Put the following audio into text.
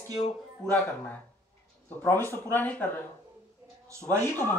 किए हो पूरा करना है, तो प्रॉमिस तो पूरा नहीं कर रहे हो। सुबह ही तुम।